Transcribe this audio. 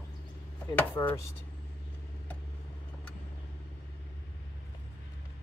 In first.